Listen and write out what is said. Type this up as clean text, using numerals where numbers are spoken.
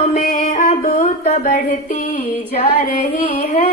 में अब तो बढ़ती जा रही है।